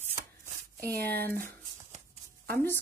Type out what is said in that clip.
And I'm just